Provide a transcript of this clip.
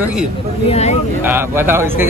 की? हाँ बताओ इसके।